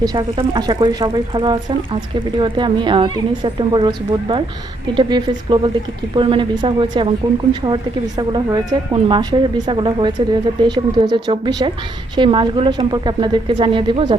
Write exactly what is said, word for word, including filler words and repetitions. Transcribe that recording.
স্বাগতম। আশা করি সবাই ভালো আছেন। আজকে ভিডিওতে আমি তিনই সেপ্টেম্বর রোজ বুধবার তিনটা ভিএফএস গ্লোবাল থেকে কী পরিমাণে ভিসা হয়েছে এবং কোন কোন শহর থেকে ভিসাগুলো হয়েছে, কোন মাসের ভিসাগুলো হয়েছে দুই হাজার তেইশ এবং দুই হাজার চব্বিশের, সেই মাসগুলো সম্পর্কে আপনাদেরকে জানিয়ে দিব।